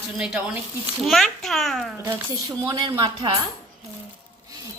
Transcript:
জন্য এটা অনেক কিছু। মাঠা। এটা হচ্ছে সুমনের মাঠা।